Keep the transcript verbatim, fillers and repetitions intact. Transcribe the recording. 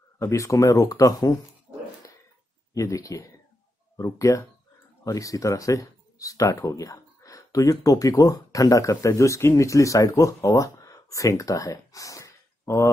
अभी इसको मैं रोकता हूँ, ये देखिए रुक गया और इसी तरह से स्टार्ट हो गया। तो ये टोपी को ठंडा करता है, जो इसकी निचली साइड को हवा फेंकता है। और।